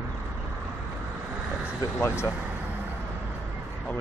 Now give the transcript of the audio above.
That's a bit lighter.